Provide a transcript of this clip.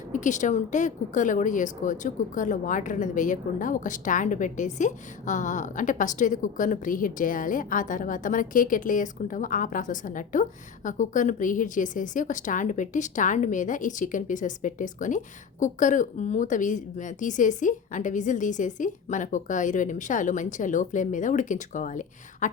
మీకు ఇష్టం ఉంటే కుక్కర్లో కూడా చేసుకోవచ్చు. కుక్కర్లో వాటర్ అనేది వేయకుండా ఒక స్టాండ్ పెట్టేసి, అంటే ఫస్ట్ అయితే కుక్కర్ను ప్రీహీట్ చేయాలి. ఆ తర్వాత మనం కేక్ ఎట్లా చేసుకుంటామో ఆ ప్రాసెస్ అన్నట్టు కుక్కర్ను ప్రీహీట్ చేసేసి ఒక స్టాండ్ పెట్టి స్టాండ్ మీద ఈ చికెన్ పీసెస్ పెట్టేసుకొని కుక్కర్ మూత తీసేసి, అంటే విజిల్ తీసేసి మనకు ఒక 20 నిమిషాలు మంచిగా లో ఫ్లేమ్ మీద ఉడికించుకోవాలి.